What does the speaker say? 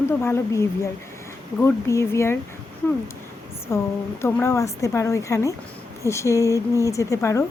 ভালো behaviour, good behaviour. So তোমরাও আসতে পারো এখানে, এসে নিয়ে যেতে পারো।